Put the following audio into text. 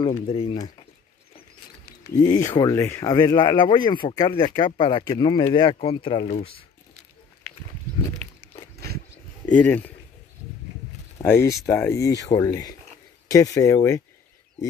Golondrina. Híjole, a ver, la voy a enfocar de acá para que no me dé a contraluz. Miren, ahí está, híjole, qué feo, ¿eh?